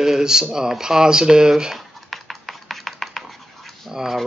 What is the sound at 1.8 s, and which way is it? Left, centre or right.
Stir, centre.